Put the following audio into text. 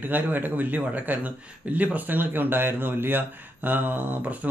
വീട്ടുകാരുമായിട്ടൊക്കെ വലിയ വഴക്കായിരുന്നു, വലിയ പ്രശ്നങ്ങളൊക്കെ ഉണ്ടായിരുന്നു, വലിയ പ്രശ്നം.